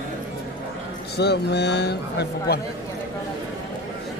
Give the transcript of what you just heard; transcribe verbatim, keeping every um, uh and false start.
What's up, man? Hi, Papa.